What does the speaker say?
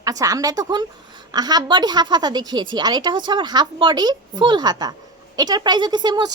আচ্ছা, আমরা এতক্ষণ half body half হাতা দেখিয়েছি, আর এটা হচ্ছে আবার হাফ বডি ফুল হাতা। এটার প্রাইসও কি সেম হচ্ছে?